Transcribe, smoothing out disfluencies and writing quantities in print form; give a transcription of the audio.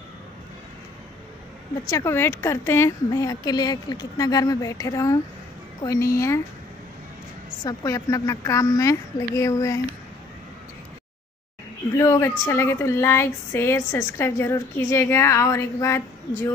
बच्चा को वेट करते हैं, मैं अकेले अकेले कितना घर में बैठे रहूँ, कोई नहीं है, सब कोई अपना अपना काम में लगे हुए हैं। ब्लॉग अच्छा लगे तो like share subscribe ज़रूर कीजिएगा। और एक बात, जो।